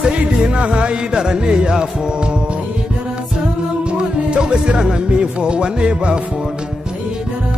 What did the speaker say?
Seyidina Hayidara ne y'a fɔ. Cɛw bɛ Siran ka min fɔ wa ne b'a fɔ dɛ.